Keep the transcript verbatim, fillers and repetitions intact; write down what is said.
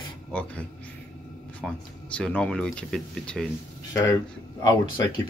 Okay, fine. So normally we keep it between. So I would say keep